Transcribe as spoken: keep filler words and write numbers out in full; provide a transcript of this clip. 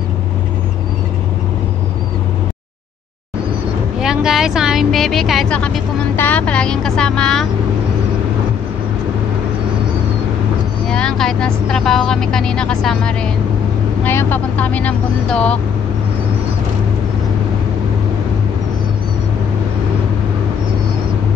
Ayan guys, ang aming baby, kahit saan kami pumunta, palaging kasama. Ayan, kahit nasa trabaho kami kanina, kasama rin. Ngayon, papunta kami ng bundok.